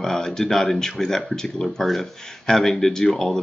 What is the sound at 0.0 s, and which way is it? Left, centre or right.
Speech, centre.